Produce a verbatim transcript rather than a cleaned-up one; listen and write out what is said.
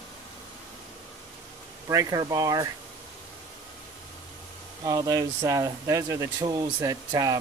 Breaker bar. All those, uh, those are the tools that um,